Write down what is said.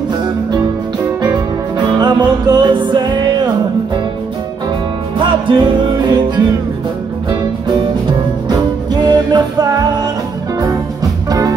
I'm Uncle Sam. How do you do? Give me five.